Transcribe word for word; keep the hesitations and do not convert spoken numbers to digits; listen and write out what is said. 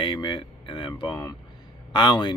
Name it, and then boom. I only